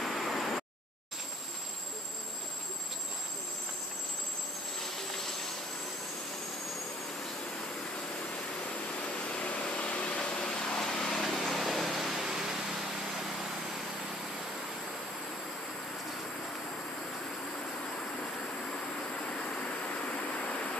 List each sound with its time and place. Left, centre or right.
0.0 s a sound: centre
4.7 s vehicle: centre
9.0 s vehicle: left
10.3 s a sound: centre
19.2 s train: left
20.3 s vehicle: left